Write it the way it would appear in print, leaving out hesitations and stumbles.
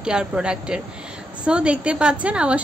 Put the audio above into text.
Care প্রোডাক্টের। So দেখতে পাচ্ছেন আমার।